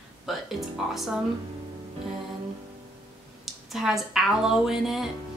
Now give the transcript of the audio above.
But it's awesome, and it has aloe in it.